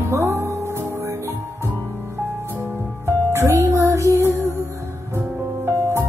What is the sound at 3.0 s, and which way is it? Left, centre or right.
Music, right.